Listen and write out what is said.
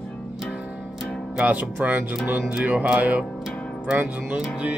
Got some friends in Lindsay, Ohio. Friends in Lindsay.